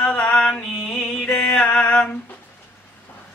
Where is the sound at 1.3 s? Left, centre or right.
Centre.